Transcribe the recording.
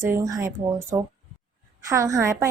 จึงให้โพสพ ห่างหายไป